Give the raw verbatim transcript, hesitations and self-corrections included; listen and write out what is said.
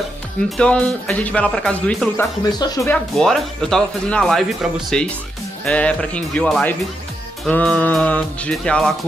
Então a gente vai lá pra casa do Ítalo, tá? Começou a chover agora. Eu tava fazendo a live pra vocês, é, pra quem viu a live uh, de G T A lá com